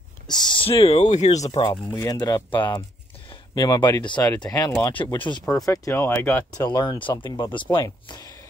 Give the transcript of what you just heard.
So here's the problem. We ended up, me and my buddy decided to hand launch it, which was perfect. You know, I got to learn something about this plane.